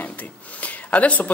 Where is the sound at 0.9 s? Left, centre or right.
Left.